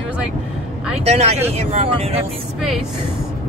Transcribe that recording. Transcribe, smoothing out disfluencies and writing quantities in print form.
It was like, they're not eating ramen noodles. Empty space.